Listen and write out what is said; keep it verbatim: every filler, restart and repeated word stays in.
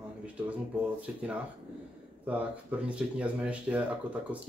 Když to vezmu po třetinách, tak v první třetině jsme ještě jako tako.